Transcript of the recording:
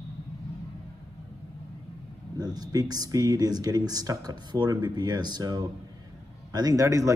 The peak speed is getting stuck at 4 Mbps, so I think that is